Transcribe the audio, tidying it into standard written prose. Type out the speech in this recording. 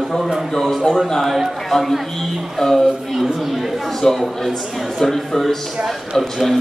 The program goes overnight on the eve of the Lunar New Year. So it's the 31st of January.